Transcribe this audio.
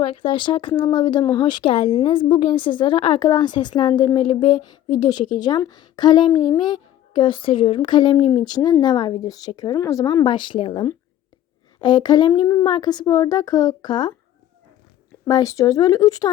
Arkadaşlar, kanalıma videoma hoş geldiniz. Bugün sizlere arkadan seslendirmeli bir video çekeceğim. Kalemliğimi gösteriyorum. Kalemliğimin içinde ne var videosu çekiyorum. O zaman başlayalım. Kalemliğimin markası bu arada KK. Başlıyoruz. Böyle 3 tane.